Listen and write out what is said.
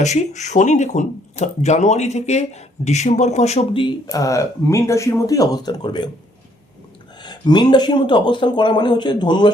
রাশি শনি দেখুন জানুয়ারি থেকে ডিসেম্বর মাস অবধি মীন রাশির মধ্যেই অবস্থান করবে। মীন রাশির মধ্যে অবস্থান করা মানে হচ্ছে ধনু।